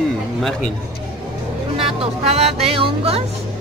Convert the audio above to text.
Imagen. Una tostada de hongos.